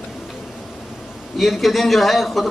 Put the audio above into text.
ईद के दिन जो है।